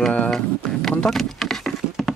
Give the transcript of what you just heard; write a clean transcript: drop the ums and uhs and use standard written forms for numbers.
kontak.